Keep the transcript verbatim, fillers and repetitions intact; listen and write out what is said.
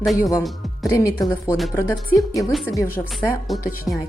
Даю вам прямі телефони продавців, і ви собі вже все уточняйте.